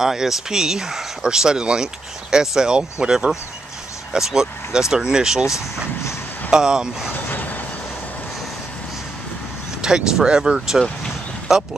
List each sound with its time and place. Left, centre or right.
0.0 s speech: centre
6.5 s speech: centre
7.2 s vehicle: left
9.8 s speech: centre